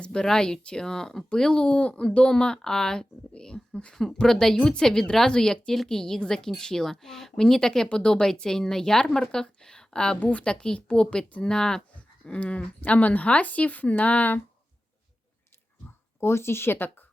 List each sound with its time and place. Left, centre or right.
0.0 s a woman's voice: centre; by 14.4 s left
16.2 s speech: left